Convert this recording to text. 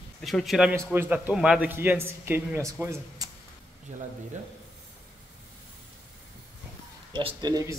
Deixa eu tirar minhas coisas da tomada aqui antes que queime minhas coisas. Geladeira. E as televisão.